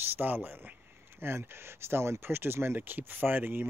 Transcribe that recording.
Stalin. And Stalin pushed his men to keep fighting, even